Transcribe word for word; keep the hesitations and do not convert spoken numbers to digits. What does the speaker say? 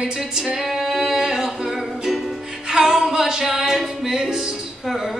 To tell her how much I've missed her.